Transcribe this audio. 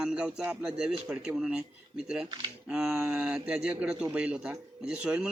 नांदगावचा आपला देवेश फडके म्हणून आहे मित्र, त्याच्याकडे तो बैल होता. म्हणजे सोहेल.